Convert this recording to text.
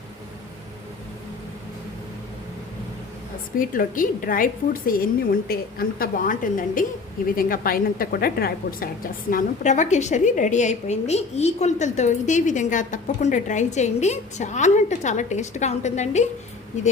స్వీట్లోకి dry fruits ఎన్ని ఉంటే అంత బాగుంటుందండి. ఈ విధంగా పైనంతా కూడా dry fruits add చేస్తున్నాను. రవ్వ కేసరి రెడీ అయిపోయింది. ఈ కొలతలతో ఇదే విధంగా తప్పకుండా ట్రై చేయండి. చాలా అంటే చాలా టేస్ట్గా ఉంటుందండి. ఇదే.